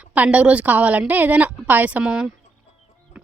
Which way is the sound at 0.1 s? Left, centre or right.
Right.